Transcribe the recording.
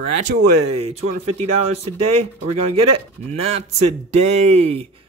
Scratch away. $250 today. Are we going to get it? Not today.